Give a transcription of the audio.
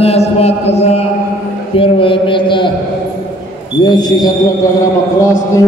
Схватка за первое место. Вес 62 килограмма, красный.